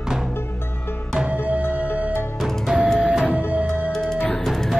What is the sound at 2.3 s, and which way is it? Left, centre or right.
Music, centre.